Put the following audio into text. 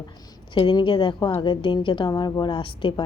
সেদিনকে দেখো, আগের দিনকে তো আমার বর আসতে পারে।